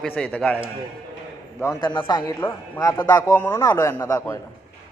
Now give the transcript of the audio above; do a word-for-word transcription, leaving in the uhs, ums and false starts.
Office आहे इथं गाळ्यामध्ये जाऊन त्यांना सांगितलं, मग आता दाखवा म्हणून आलो यांना दाखवायला.